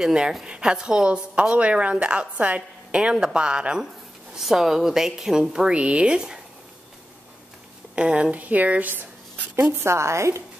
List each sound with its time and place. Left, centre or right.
0.0 s a woman's voice: centre
4.4 s a woman's voice: centre
7.9 s speech: right
8.3 s a woman's voice: right
9.8 s a woman's voice: right